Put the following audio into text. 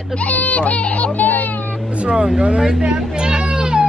Sorry. What's wrong, Gunner?